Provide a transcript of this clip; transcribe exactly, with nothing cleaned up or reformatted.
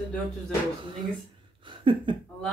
dört yüz lira olsun Cengiz. Allah.